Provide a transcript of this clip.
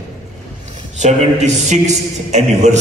76th anniversary.